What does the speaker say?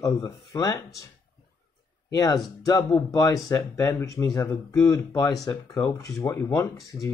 Over flat. He has double bicep bend, which means you have a good bicep curl, which is what you want because